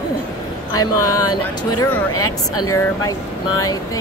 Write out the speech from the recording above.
I'm on Twitter or X under my thing.